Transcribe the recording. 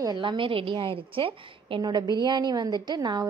எல்லாமே ரெடி ஆயிடுச்சு. என்னோடய பிரியாணி வந்துட்டு நான்.